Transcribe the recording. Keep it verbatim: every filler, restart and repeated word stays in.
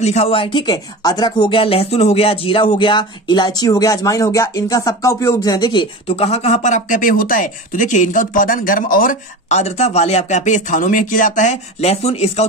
लिखा हुआ है, ठीक है। अदरक हो गया, लहसुन हो गया, जीरा हो गया, इलायची हो गया, अजवाइन हो गया, इनका सबका उपयोग। देखिए तो कहां कहां पर आपके यहाँ पे होता है, तो देखिए इनका उत्पादन गर्म और आर्द्रता वाले आपके यहाँ पे स्थानों में किया जाता है। लहसुन इसका।